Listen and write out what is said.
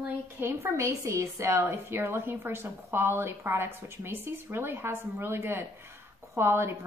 Came from Macy's, so if you're looking for some quality products, which Macy's really has some really good quality.